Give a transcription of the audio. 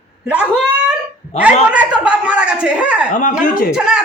রাহুল, এই মনে হয় তোর বাপ মারা গেছে। হ্যাঁ, আমা, কি হয়েছে? উঠছে না।